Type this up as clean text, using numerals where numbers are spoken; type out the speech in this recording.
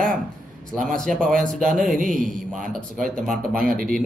Selamat siang Pak Wayan Sudana, ini mantap sekali teman-temannya Didi.